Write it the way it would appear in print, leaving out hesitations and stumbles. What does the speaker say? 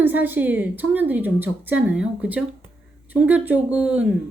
사실 청년들이 좀 적잖아요. 그죠? 종교 쪽은.